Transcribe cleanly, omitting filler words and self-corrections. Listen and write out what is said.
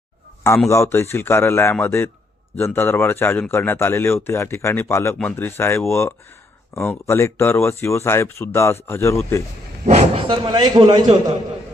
आमगाव तहसील कार्यालयामध्ये जनता दरबाराचे आयोजन करण्यात आलेले होते. या ठिकाणी पालकमंत्री साहेब व कलेक्टर व सीओ साहेब सुद्धा हजर होते. सर, मला एक बोलायचं होतं.